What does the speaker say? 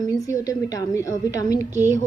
सी होते हैं, विटामिन के।